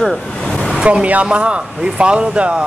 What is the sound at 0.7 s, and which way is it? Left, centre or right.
Speech, centre.